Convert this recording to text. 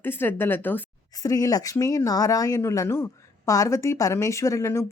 శ్రద్ధలతో శ్రీ లక్ష్మీనారాయణులను, పార్వతీ పరమేశ్వరులను.